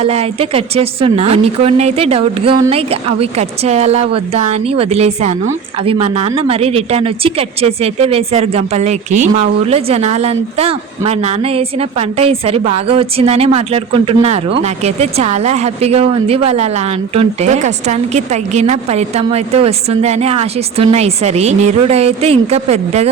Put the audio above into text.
అలా అయితే కట్ చేస్తున్నా. కొన్ని కొన్ని అయితే డౌట్ గా ఉన్నాయి, అవి కట్ చేయాలా వద్దా అని వదిలేశాను. అవి మా నాన్న మరి రిటర్న్ వచ్చి కట్ చేసి అయితే వేశారు గంపలేకి. మా ఊర్లో జనాలంతా మా నాన్న వేసిన పంట ఈసారి బాగా వచ్చిందని మాట్లాడుకుంటున్నారు. నాకైతే చాలా హ్యాపీగా ఉంది వాళ్ళు అలా అంటుంటే. కష్టానికి తగ్గిన ఫలితం అయితే వస్తుంది అని ఆశిస్తున్నా. ఈసారి నిరుడైతే ఇంకా పెద్దగా.